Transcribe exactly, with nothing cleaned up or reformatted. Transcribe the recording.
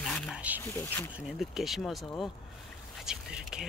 아마 십일월 중순에 늦게 심어서 아직도 이렇게.